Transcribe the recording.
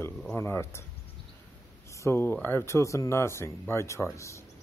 On earth. So I have chosen nursing by choice.